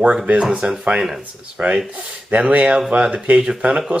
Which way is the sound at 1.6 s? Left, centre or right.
Right.